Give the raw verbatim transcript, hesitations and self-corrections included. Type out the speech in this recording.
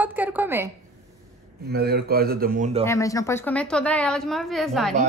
Quero comer. Melhor coisa do mundo. É, mas não pode comer toda ela de uma vez, Ari.